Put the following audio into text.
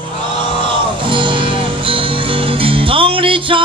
Tongdi.